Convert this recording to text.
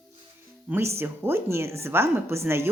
Ми сьогодні з вами познайомимося.